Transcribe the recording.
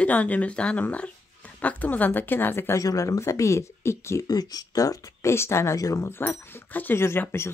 Döndüğümüzde hanımlar, baktığımız anda kenardaki ajurlarımıza 1, 2, 3, 4, 5 tane ajurumuz var. Kaç ajur yapmışız?